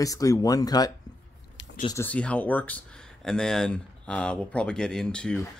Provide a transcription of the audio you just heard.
Basically one cut just to see how it works, and then we'll probably get into